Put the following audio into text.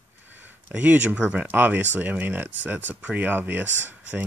A huge improvement, obviously. I mean, that's a pretty obvious thing.